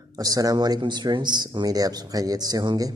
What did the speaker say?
अस्सलाम वालेकुम स्टूडेंट्स, उम्मीद है आप सब खैरियत से होंगे।